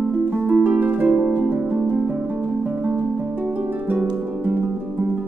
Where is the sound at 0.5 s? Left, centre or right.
Right.